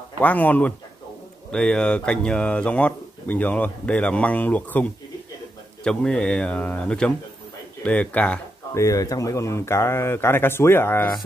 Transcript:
Quá ngon luôn. Đây canh rau ngót bình thường thôi. Đây là măng luộc không chấm với nước chấm. Đây là cà. Đây là chắc mấy con cá, cá này cá suối à?